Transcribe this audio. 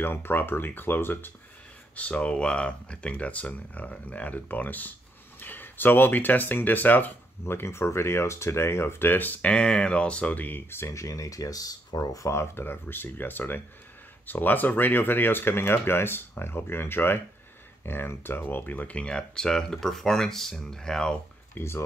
Don't properly close it. So I think that's an added bonus. So we'll be testing this out. I'm looking for videos today of this and also the Sangean ATS 405 that I've received yesterday. So lots of radio videos coming up, guys. I hope you enjoy. And we'll be looking at the performance and how these